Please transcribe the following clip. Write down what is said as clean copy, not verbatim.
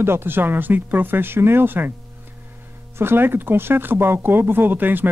Dat de zangers niet professioneel zijn. Vergelijk het Concertgebouwkoor bijvoorbeeld eens met.